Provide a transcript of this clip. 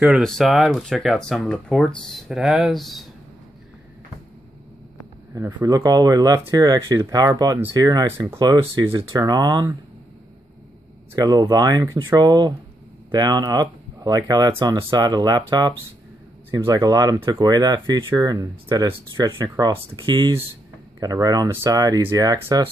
Go to the side, we'll check out some of the ports it has. And if we look all the way left here, actually the power button's here, nice and close, easy to turn on. It's got a little volume control, down, up. I like how that's on the side of the laptops. Seems like a lot of them took away that feature, and instead of stretching across the keys, got it right on the side, easy access.